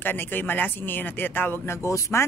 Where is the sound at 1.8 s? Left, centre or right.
Left.